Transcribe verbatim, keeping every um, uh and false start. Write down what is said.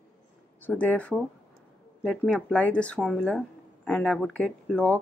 So therefore, let me apply this formula and I would get log.